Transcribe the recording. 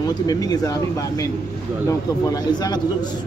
Te, mais mingi ezalaka mingi ba amen. Donc voilà, ezalaka toza.